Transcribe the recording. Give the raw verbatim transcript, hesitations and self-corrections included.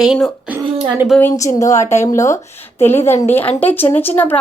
Pain అనుభవించిందో ఆ టైంలో తెలీదండి. అంటే చిన్న చిన్న.